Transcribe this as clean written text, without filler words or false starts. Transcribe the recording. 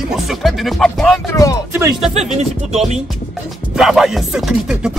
Mon secret de ne pas vendre. Mais je t'ai fait venir ici pour dormir. Travailler, sécurité depuis.